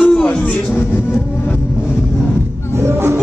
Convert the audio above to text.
For at spise.